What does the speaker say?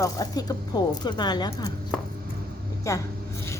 ดอกอาทิตย์ก็โผล่ขึ้นมาแล้วค่ะ นี่จ้ะ